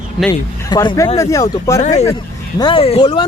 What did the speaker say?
નહીં, પરફેક્ટ નથી આવતું, પરફેક્ટ નહીં. બોલવાનું.